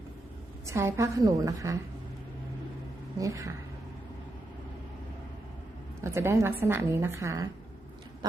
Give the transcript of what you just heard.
ใช้ผ้าขนหนูนะคะ นี่ค่ะ เราจะได้ลักษณะนี้นะคะ